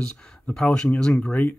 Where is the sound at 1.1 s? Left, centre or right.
Left.